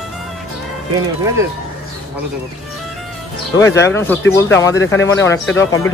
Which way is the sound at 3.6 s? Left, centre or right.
Centre.